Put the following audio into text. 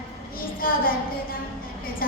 G'uiˬsha baˬ te na.